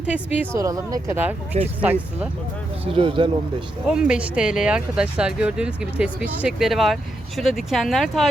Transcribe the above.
Tespihi soralım, ne kadar? Küçük saksılı. Size özel 15 lira. 15 TL arkadaşlar, gördüğünüz gibi tesbih çiçekleri var. Şurada dikenler tacı.